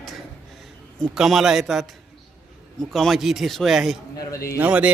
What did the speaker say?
मुक्कामाला येतात. मुक्कामाची इथे सोय आहे. नर्मदे.